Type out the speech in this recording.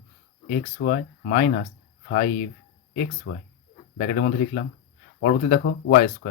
X Y minus five X Y, ব্র্যাকেটের মধ্যে লিখলাম। পরবর্তী দেখো, ওয়াই স্কোয়ার।